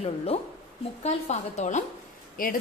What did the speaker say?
ഉള്ളൂ, മുക്കാൽ ഭാഗത്തോളം.